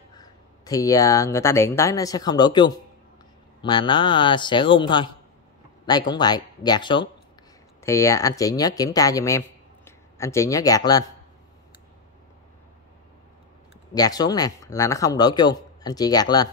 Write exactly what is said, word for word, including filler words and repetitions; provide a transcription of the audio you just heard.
Thì người ta điện tới nó sẽ không đổ chuông mà nó sẽ rung thôi. Đây cũng vậy, gạt xuống. Thì anh chị nhớ kiểm tra giùm em, anh chị nhớ gạt lên, gạt xuống nè là nó không đổ chuông, anh chị gạt lên.